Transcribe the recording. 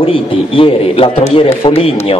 Ieri, l'altro ieri a Foligno.